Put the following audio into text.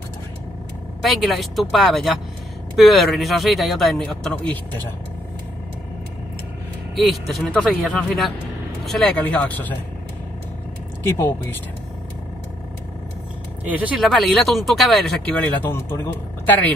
Penkillä istuu päivä ja pyöri, niin se on siitä joten niin ottanut itsensä. Itsensä, niin tosiaan se on siinä selkälihaksessa se kipupiste. Ei se sillä välillä tuntuu, kävelessäkin välillä tuntuu, niinku tärinä.